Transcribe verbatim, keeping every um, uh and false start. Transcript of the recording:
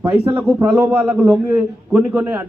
పైసలకు ప్రలోభాలకు లొంగి కొన్ని కొన్ని.